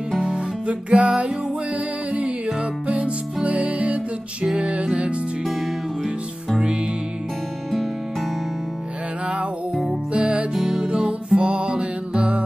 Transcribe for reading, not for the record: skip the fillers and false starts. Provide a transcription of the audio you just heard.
The guy you're with, he up and split. The chair next to you is free. And I hope that you don't fall in love.